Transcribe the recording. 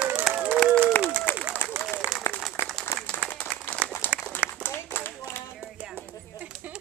Thank you, Gwen. Yeah.